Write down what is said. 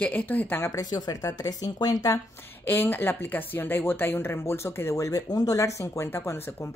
Que estos están a precio oferta $3.50. En la aplicación de Ibotta hay un reembolso que devuelve $1.50 cuando se compra.